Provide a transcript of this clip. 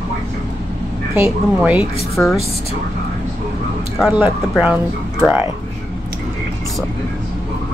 Paint them white first. Gotta let the brown dry. So.